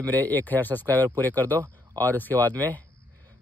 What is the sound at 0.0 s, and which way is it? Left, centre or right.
Speech, centre.